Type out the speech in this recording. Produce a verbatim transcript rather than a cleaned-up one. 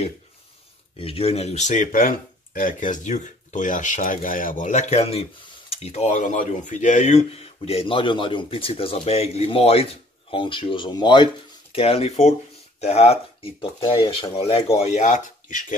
És gyönyörű szépen elkezdjük tojássárgájával lekenni. Itt arra nagyon figyeljünk, ugye egy nagyon-nagyon picit ez a beigli majd, hangsúlyozom, majd kelni fog, tehát itt a teljesen a legalját is kell.